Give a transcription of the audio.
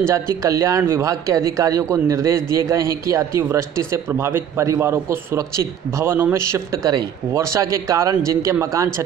जनजाति कल्याण विभाग के अधिकारियों को निर्देश दिए गए हैं कि अतिवृष्टि से प्रभावित परिवारों को सुरक्षित भवनों में शिफ्ट करें। वर्षा के कारण जिनके मकान।